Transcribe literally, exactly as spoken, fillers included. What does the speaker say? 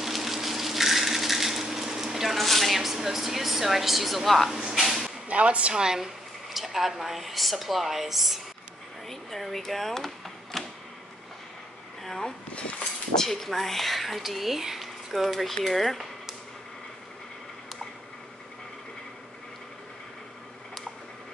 I don't know how many I'm supposed to use, so I just use a lot. Now it's time to add my supplies. All right, there we go. Now, take my I D, go over here.